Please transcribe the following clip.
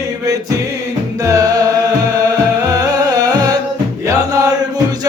Heybetinden yanar bu.